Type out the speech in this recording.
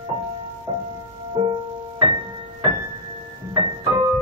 (no speech)